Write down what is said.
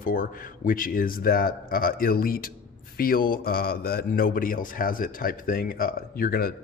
For, which is that elite feel, that nobody else has it type thing. You're gonna